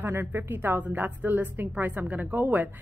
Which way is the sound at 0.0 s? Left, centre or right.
Right.